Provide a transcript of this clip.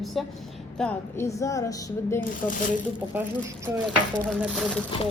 Так, і зараз швиденько перейду, покажу, що я такого непродуктового.